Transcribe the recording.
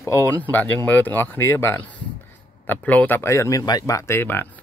ប្អូនបាទយើងមើលទាំងអស់គ្នាបាទតាផ្លូតាប់អីអត់មានបែកបាក់ទេបាទ។